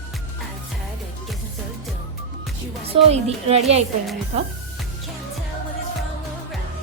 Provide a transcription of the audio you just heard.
So ఇది ready అయిపోయింది ఇంకా.